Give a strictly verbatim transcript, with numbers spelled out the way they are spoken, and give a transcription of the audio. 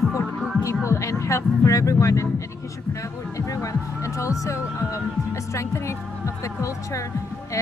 For the poor people and health for everyone and education for everyone, and also um, a strengthening of the culture.